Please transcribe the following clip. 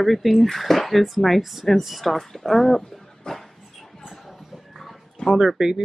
Everything is nice and stocked up. All their baby